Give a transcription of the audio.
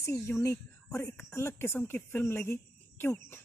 Unique और एक अलग किस्म की फिल्म लगी। क्यों?